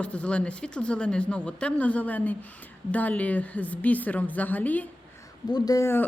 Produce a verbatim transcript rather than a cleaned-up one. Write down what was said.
Зелений, світло-зелений, знову темно-зелений. Далі з бісером взагалі буде.